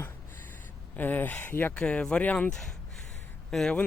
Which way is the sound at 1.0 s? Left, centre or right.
Left.